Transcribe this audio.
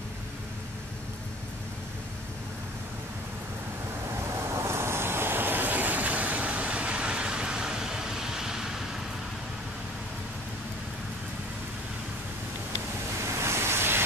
(no speech)